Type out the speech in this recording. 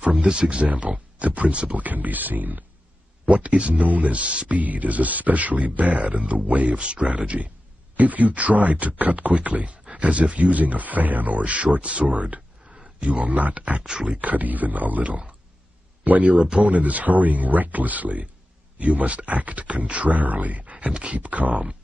From this example, the principle can be seen. What is known as speed is especially bad in the way of strategy. If you try to cut quickly, as if using a fan or a short sword, you will not actually cut even a little. When your opponent is hurrying recklessly, you must act contrarily and keep calm.